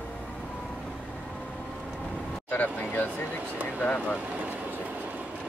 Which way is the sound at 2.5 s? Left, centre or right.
Left.